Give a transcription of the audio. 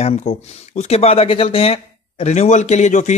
हमको। उसके बाद आगे चलते हैं, रिन्यूअल के लिए जो फीस।